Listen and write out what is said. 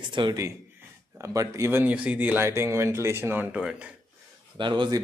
6:30, but even you see the lighting ventilation onto it. That was the